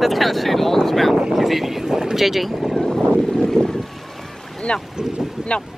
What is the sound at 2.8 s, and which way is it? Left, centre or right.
Boat, centre.